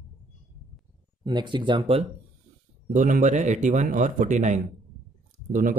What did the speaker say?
Next example, दो number है 81 और 49, दोनों का।